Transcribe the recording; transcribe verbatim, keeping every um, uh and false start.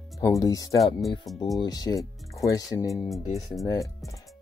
Police stopped me for bullshit, questioning this and that.